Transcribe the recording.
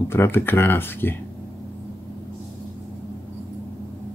Утрата краски.